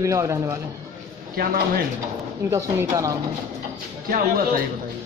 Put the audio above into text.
रहने वाले हैं। क्या नाम है इनका? इनका सुनीता नाम है। क्या हुआ था ये बताइए।